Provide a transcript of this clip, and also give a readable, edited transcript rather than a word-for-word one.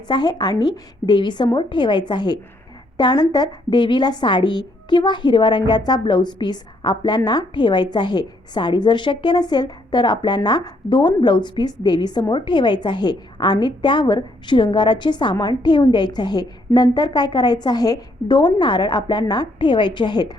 आहे आणि देवीसमोर ठेवायचं आहे. त्यानंतर देवीला साडी किंवा हिरवा रंगाचा ब्लाऊज पीस आपल्यांना ठेवायचा आहे. साडी जर शक्य नसेल तर आपल्यांना 2 ब्लाऊज पीस देवीसमोर ठेवायचा आहे आणि त्यावर शृंगाराचे सामान ठेवून द्यायचे आहे. नंतर काय करायचं आहे, 2 नारळ आपल्यांना ठेवायचे आहेत.